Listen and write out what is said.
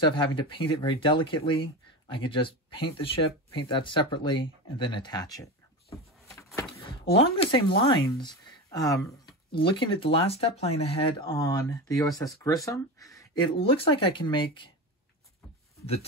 Instead of having to paint it very delicately, I can just paint the ship, paint that separately, and then attach it. Along the same lines, looking at the last step line ahead on the USS Grissom, it looks like I can make the